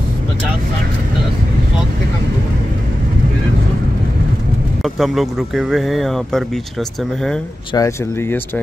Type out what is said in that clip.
50, 60, 70, 80, 100 से कम। वक्त हम लोग रुके हुए हैं यहाँ पर, बीच रास्ते में है, चाय चल रही है इस टाइम।